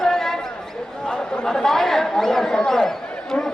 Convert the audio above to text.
அந்த.